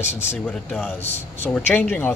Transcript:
And see what it does. So we're changing our